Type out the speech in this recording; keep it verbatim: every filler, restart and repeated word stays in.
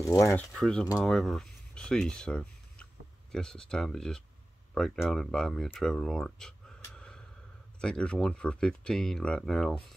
The last Prizm I'll ever see, so I guess it's time to just break down and buy me a Trevor Lawrence. I think there's one for fifteen right now.